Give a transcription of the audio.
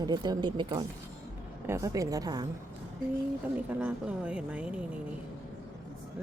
เดี๋ยวเติมดินไปก่อน แล้วก็เปลี่ยนกระถาง นี่ต้นนี้ก็รากลอยเห็นไหมนี่นี่นี่